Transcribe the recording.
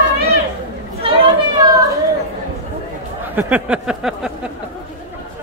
잘하세요.